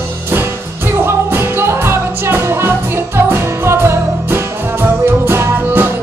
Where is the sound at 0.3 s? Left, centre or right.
Right.